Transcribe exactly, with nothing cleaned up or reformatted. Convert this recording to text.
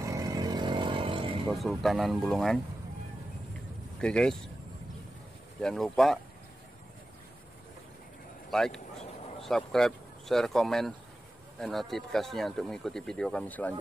Kesultanan Bulungan. Oke guys, jangan lupa like, subscribe, share, komen, dan notifikasinya untuk mengikuti video kami selanjutnya.